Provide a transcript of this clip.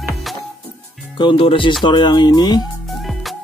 Oke, untuk resistor yang ini.